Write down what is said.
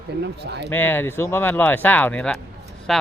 เป็นน้ำสาย แม่ก็สิสูงประมาณ120นี่ละ